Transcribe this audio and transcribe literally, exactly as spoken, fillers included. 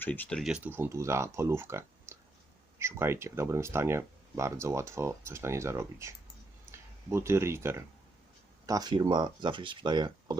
Czyli czterdziestu funtów za polówkę. Szukajcie, w dobrym stanie, bardzo łatwo coś na niej zarobić. Buty Rieker. Ta firma zawsze się sprzedaje od